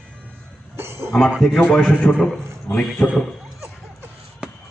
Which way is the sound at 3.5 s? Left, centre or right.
Right.